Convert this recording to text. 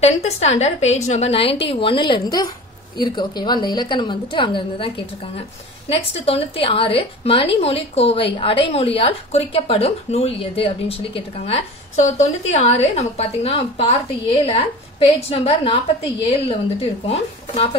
10th standard page number 91ல இருந்து இருக்கு. ஓகேவா? அந்த இலக்கணம் வந்துட்டு அங்க இருந்து தான் கேட்டிருக்காங்க. நெக்ஸ்ட் 96, மணிமொழி கோவை அடைமொழியால் குறிக்கப்படும் நூல் எது அப்படின்னு சொல்லி கேட்டிருக்காங்க. ஸோ 96 நமக்கு பாத்தீங்கன்னா பார்ட் ஏல பேஜ் நம்பர் 47ல வந்துட்டு இருக்கும்.